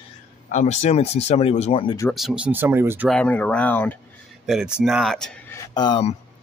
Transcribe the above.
I'm assuming since somebody was wanting to, since somebody was driving it around, that it's not.